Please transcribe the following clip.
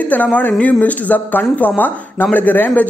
தனமான new mystery shop கன்ஃபார்மாக நம்மளுக்கு ரேம்பேஜ்.